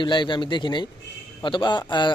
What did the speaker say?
লাইভে আমি দেখি নাই, অথবা।